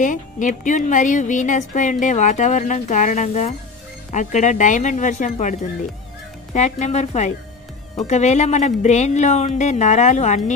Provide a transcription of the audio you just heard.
Neptune మరియు Venus పై ఉండే వాతావరణం కారణంగా అక్కడ డైమండ్ వర్షం పడుతుంది. ఫ్యాక్ట్ నెంబర్ 5, ఒకవేళ మన బ్రెయిన్లో ఉండే నరాలు అన్నీ